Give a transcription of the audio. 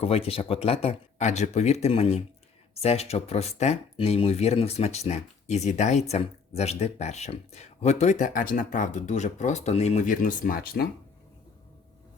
Соковитіша котлета, адже, повірте мені, все, що просте, неймовірно смачне і з'їдається завжди першим. Готуйте, адже направду дуже просто, неймовірно смачно.